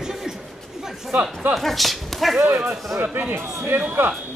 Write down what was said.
Sad, sad! Ej, majstor, ne napinji, nije ruka!